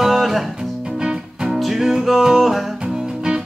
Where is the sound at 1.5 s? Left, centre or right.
Centre.